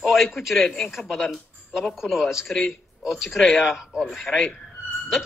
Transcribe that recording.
Oo ay ku jireen in ka badan 2000 oo askari oo Tigrey ah oo la xiray.